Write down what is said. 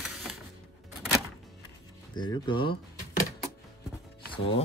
There you go. So.